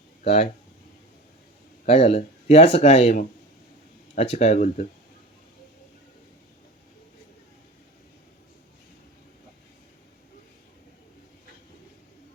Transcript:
काय काय झालं ते? असं काय आहे मग? अच्छा, काय बोलतं?